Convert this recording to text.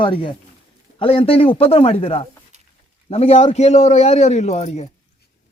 ಅವರಿಗೆ? ಅಲ್ಲ, ಎಂತ ಇಲ್ಲಿ ಉಪದ್ರ ಮಾಡಿದ್ದೀರಾ? ನಮಗೆ ಯಾರು ಕೇಳುವವರು ಯಾರ್ಯಾರು ಇಲ್ವ ಅವರಿಗೆ?